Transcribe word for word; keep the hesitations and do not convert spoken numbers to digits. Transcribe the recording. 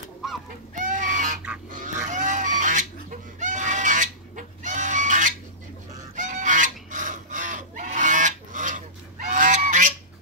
(no speech)